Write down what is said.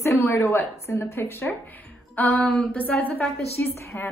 Similar to what's in the picture. Besides the fact that she's tan.